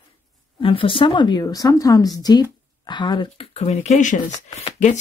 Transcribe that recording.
And for some of you, sometimes deep-hearted communications gets